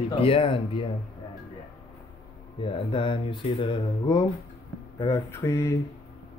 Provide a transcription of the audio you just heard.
Bien, bien. Yeah, and then you see the room. There are three.